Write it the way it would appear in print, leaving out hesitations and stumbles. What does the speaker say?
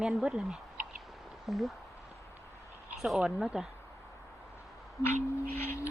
ม่นเบิดแล้วนี่ มึงดู สะอ่อนเนาะจ้ะ